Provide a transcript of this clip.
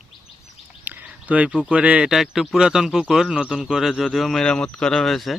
তো এই পুকুরে, এটা একটু পুরাতন পুকুর, নতুন করে যদিও মেরামত করা হয়েছে।